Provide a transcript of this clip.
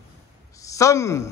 3。